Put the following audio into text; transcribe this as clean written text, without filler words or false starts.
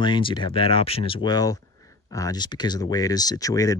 Lanes, you'd have that option as well, just because of the way it is situated.